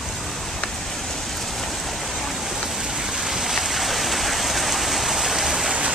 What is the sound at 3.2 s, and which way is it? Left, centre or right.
Rain, centre.